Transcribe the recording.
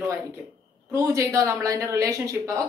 ആയിരിക്കും. പ്രൂവ് ചെയ്തോ നമ്മൾ അതിന്റെ റിലേഷൻഷിപ്പ്?